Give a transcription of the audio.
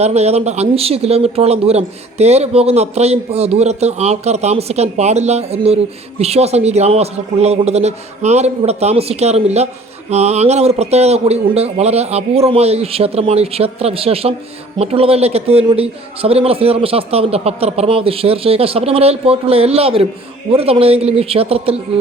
കാരണം ഏതാണ്ട് 5 കിലോമീറ്ററോളം ദൂരം തേര് പോകുന്ന അത്രയും ദൂരത്ത് ആൾക്കാർ താമസിക്കാൻ പാടില്ല എന്നൊരു വിശ്വാസം ഈ ഗ്രാമവാസികൾക്കുള്ളത് കൊണ്ട് തന്നെ ആരും ഇവിടെ താമസിക്കാറുമില്ല. അങ്ങനെ ഒരു പ്രത്യേകത കൂടി ഉണ്ട്. വളരെ അപൂർവമായ ഈ ക്ഷേത്രമാണ്. ഈ ക്ഷേത്ര വിശേഷം മറ്റുള്ളവരിലേക്ക് എത്തുന്നതിന് വേണ്ടി ശബരിമല ശ്രീധർമ്മശാസ്താവിന്റെ ഭക്തർ പരമാവധി ഷെയർ ചെയ്യുക. ശബരിമലയിൽ പോയിട്ടുള്ള എല്ലാവരും ഒരു തവണയെങ്കിലും ഈ ക്ഷേത്രത്തിൽ